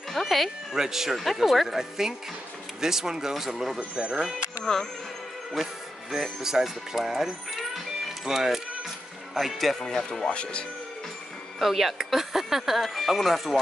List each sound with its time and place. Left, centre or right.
0.1 s music: centre
0.7 s speech: centre
3.9 s speech: right
6.4 s speech: centre
9.8 s speech: centre
11.6 s speech: centre